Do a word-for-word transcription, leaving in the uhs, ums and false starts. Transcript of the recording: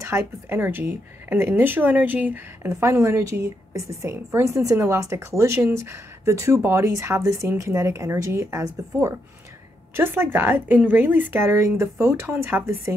Type of energy, and the initial energy and the final energy is the same. For instance, in elastic collisions, the two bodies have the same kinetic energy as before. Just like that, in Rayleigh scattering, the photons have the same